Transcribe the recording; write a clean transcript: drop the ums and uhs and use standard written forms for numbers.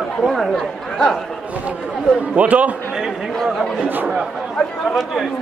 Woto.